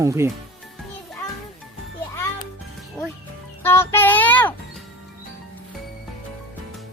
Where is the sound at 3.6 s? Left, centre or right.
Centre.